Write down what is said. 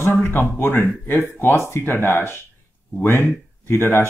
Horizontal component F cos theta dash when theta dash